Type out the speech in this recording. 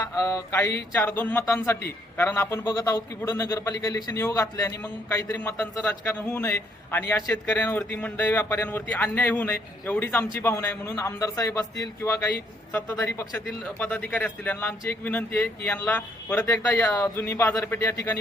काही 4-2 मतांसाठी, कारण आपण बघत आहोत की पुढे नगरपालिका इलेक्शन येऊ घातले आणि मग काहीतरी मतांचं राजकारण होऊ नये आणि या शेतकऱ्यांवरती, मंडई व्यापाऱ्यांवरती अन्याय होऊ नये, एवढीच आमची भावना आहे. म्हणून आमदार साहेब असतील किंवा काही सत्ताधारी पक्षातील पदाधिकारी असतील, यांना आमची एक विनंती आहे की यांना परत एकदा या जुनी बाजारपेठ या ठिकाणी.